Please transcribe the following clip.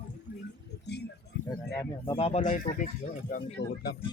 Yan, ang dami. Mababaw lang yung tubig, yun, hanggang tuhod lang.